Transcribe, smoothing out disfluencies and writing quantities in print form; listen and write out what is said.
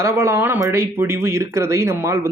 பரவலான மழை பொழிவு இருக்கிறதை நம்மால்